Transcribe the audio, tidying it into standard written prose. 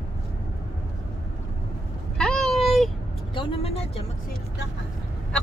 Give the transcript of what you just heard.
Hi! Ikaw naman na dyan, magsalita ka.